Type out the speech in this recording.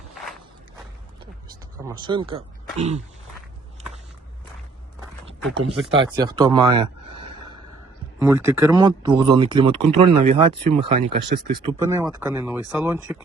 Так, ось така машинка. По комплектації авто має мультикермо, двохзонний клімат-контроль, навігацію, механіка шестиступенева, тканиновий салончик.